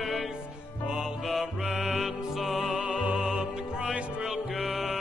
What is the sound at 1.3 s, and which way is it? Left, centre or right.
Music, centre.